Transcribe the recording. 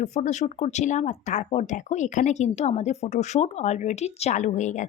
Photoshoot করছিলাম। আর তারপর দেখো এখানে কিন্তু আমাদের ফটোশ্যুট অলরেডি চালু হয়ে গেছে।